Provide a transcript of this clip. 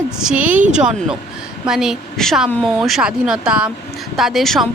যেই জন্য মানে সাম্য, স্বাধীনতা, তাদের।